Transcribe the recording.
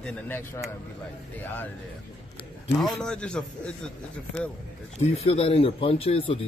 Then the next round, be like, they out of there. I don't know. It's a feeling. Do you feel that in your punches, or do